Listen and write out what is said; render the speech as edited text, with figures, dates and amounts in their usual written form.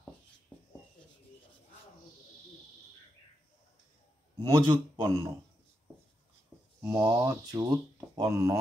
মজুত পণ্য, মজুত পণ্য।